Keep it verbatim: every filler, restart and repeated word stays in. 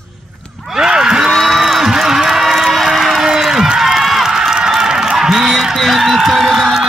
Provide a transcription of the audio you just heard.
ಎಣ್ಣೆಯನ್ನು ತೊಡೆದ.